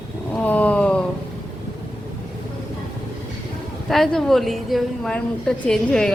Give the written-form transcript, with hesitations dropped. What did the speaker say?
ও, তাই তো বলি যে ওই মায়ের মুখটা চেঞ্জ হয়ে গেল।